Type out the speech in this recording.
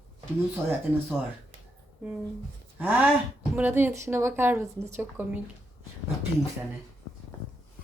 Bunun soyadını sor. Ha? Murat'ın yatışına bakar mısınız? Çok komik. Öpeyim seni.